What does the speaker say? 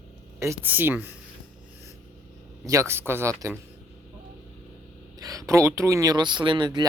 Ці, як сказати, про отруйні рослини для.